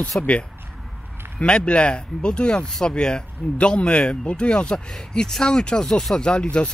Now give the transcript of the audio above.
Sobie meble, budując sobie domy, budując i cały czas dosadzali.